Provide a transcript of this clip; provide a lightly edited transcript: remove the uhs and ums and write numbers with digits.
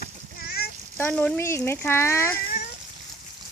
ตอนนู้นมีอีกไหมคะ?